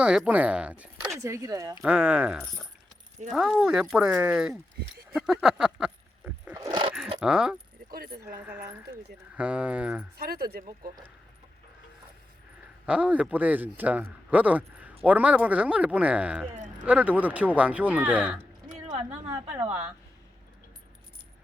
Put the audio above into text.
예쁘네. 털이 제일 길어요. 예. 얘가 아우, 예쁘래. 어? 이제 꼬리도 살랑살랑 뜨고 이제는 어. 사료도 이제 먹고. 아우, 예쁘대, 진짜. 그것도 오랜만에 보니까 정말 예쁘네. 예. 어릴 때 우리도 키우고 안 키웠는데. 니 일로 안 나나 빨리 와.